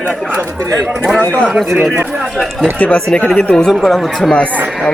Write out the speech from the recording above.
দেখতে পাচ্ছেন এখানে কিন্তু ওজন করা হচ্ছে মাছ।